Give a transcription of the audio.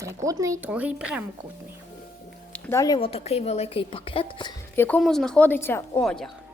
Трикутний, другий прямокутний. Далі отакий великий пакет, в якому знаходиться одяг.